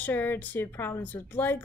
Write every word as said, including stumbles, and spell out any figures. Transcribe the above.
To problems with blood.